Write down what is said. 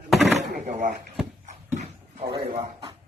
ไม่เกี่ยวว่า เอาได้วะ